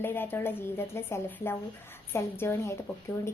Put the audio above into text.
ായിട്ടുള്ള ജീവിതത്തിൽ self love, self journey ആയിട്ട് പൊയ്ക്കൊണ്ടിരിക്കുക.